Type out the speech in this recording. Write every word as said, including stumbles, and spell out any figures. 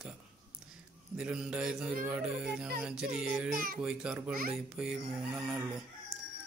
ഇതിലുണ്ടായിരുന്ന ഒരുപാട്, ഞാൻ കാണിച്ചൊരു ഏഴ് കോഴിക്കാർപ്പുണ്ട്, ഇപ്പോൾ ഈ മൂന്നെണ്ണേ ഉള്ളൂ.